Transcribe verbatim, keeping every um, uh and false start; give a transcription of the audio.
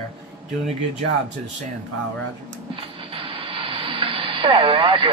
Doing a good job to the sand pile, Roger. Yeah, Roger.